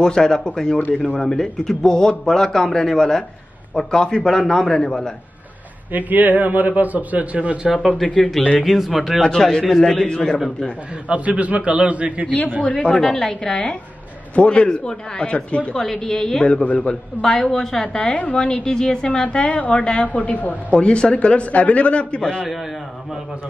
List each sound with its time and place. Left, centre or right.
0.0 s speech: centre
5.9 s a man's voice: right
8.2 s a man's voice: centre
9.2 s speech: centre
10.0 s a man's voice: left
11.1 s a man's voice: right
12.9 s a man's voice: centre; by 15.7 s left
15.7 s speech: centre
16.6 s a woman's voice: left
17.2 s speech: centre
17.8 s a man's voice: left
20.1 s a woman's voice: left
20.7 s a man's voice: left